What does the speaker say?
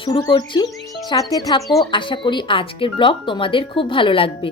শুরু করছি, সাথে থাকো। আশা করি আজকের ব্লগ তোমাদের খুব ভালো লাগবে।